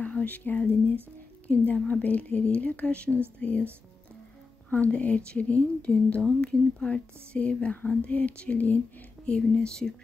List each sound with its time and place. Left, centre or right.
0.0 s speech: left
4.6 s speech: left